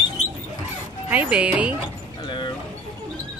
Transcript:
Hi, baby. Hello.